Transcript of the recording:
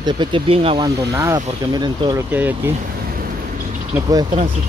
Coatepeque es bien abandonada porque miren todo lo que hay aquí. No puedes transitar.